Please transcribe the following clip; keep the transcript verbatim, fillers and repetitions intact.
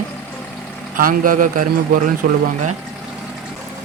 ஆங்காக கருமை பொருள்னு சொல்லுவாங்க.